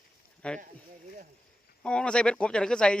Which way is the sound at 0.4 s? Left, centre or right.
Centre.